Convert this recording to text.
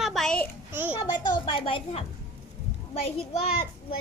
ถ้าไบร์ทโตไปไบร์ทคิดว่าไบ